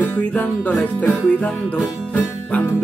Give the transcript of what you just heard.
Cuidando, la estoy cuidando. Cuando